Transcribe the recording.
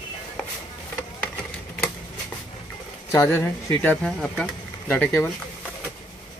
Charger है, सी type है आपका, डाटा केबल।